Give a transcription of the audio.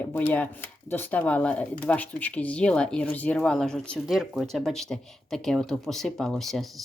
Бо я доставала два штучки з'їла і розірвала ж оцю дирку. Оце, бачите, таке ото посипалося.